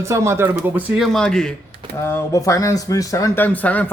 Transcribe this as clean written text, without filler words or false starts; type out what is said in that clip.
ಕೆಲಸ ಮಾತಾಡಬೇಕು. ಒಬ್ಬ ಸಿಎಂ ಆಗಿ, ಒಬ್ಬ finance minister, seven time seven.